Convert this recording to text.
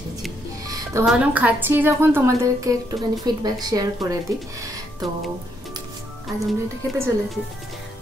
তো ভাবলাম খাচ্ছি যখন তোমাদেরকে একটুখানি ফিডব্যাক শেয়ার করে দিই। তো আজ আমরা এটা খেতে চলেছি।